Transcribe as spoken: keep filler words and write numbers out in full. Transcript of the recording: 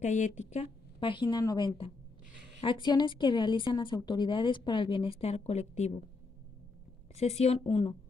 Y Ética, página noventa. Acciones que realizan las autoridades para el bienestar colectivo. Sesión uno.